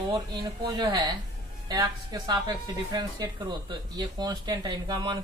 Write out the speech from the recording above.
और इनको जो है x के सापेक्ष डिफरेंशिएट करो तो ये कांस्टेंट है, इनका मान।